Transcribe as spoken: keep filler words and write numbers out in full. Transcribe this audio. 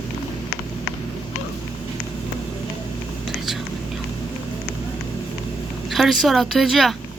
돼지야, 안녕. 잘 있어라, 돼지야.